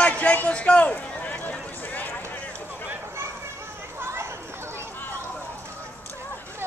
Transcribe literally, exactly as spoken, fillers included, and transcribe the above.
Jake, let's go.